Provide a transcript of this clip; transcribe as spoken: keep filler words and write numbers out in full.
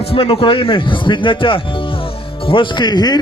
Спортсмен України з підняття важких гир.